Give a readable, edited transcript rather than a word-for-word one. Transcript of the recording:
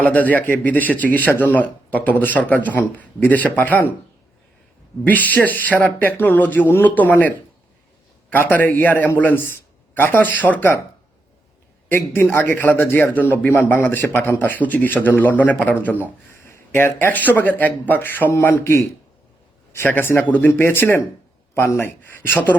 খালেদা জিয়াকে বিদেশে চিকিৎসার জন্য তত্ত্বাবধায়ক সরকার যখন বিদেশে পাঠান, বিশ্বের সেরা টেকনোলজি উন্নত মানের কাতারের এয়ার অ্যাম্বুলেন্স কাতার সরকার একদিন আগে খালেদা জিয়ার জন্য বিমান বাংলাদেশে পাঠান তার সুচিকিৎসার জন্য লন্ডনে পাঠানোর জন্য। এর 100 ভাগের এক ভাগ সম্মান কি শেখ হাসিনা কোনোদিন পেয়েছিলেন? পান নাই। 17।